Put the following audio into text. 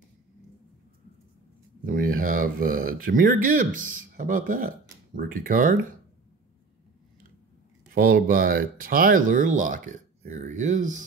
Then we have Jahmyr Gibbs. How about that? Rookie card. Followed by Tyler Lockett. There he is.